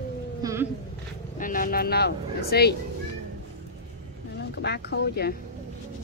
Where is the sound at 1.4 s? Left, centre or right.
Left.